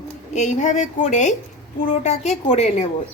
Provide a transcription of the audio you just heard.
এইভাবে করেই পুরোটাকে করে নেব।